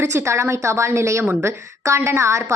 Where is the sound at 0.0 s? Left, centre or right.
Right.